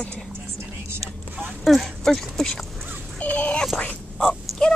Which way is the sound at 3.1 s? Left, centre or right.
Left.